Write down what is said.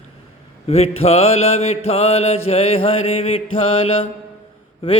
Vitthal Vitthal Jai Hari Vitthal.